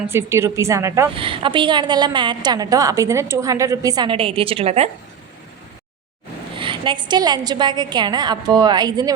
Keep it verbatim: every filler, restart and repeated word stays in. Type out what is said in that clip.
Fifty റുപ്പീസാണ് കേട്ടോ. അപ്പോൾ ഈ കാണുന്നതെല്ലാം മാറ്റാണ് കേട്ടോ. അപ്പോൾ ഇതിന് ടു ഹൺഡ്രഡ് റുപ്പീസാണ് ഇവിടെ എഴുതി വെച്ചിട്ടുള്ളത്. Next lunch ബാഗൊക്കെയാണ്. അപ്പോൾ ഇതിന്.